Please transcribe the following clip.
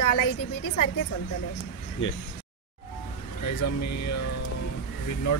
लायटी बिटी सारकें चलतलें. येस. आयज आमी विर्नोडा.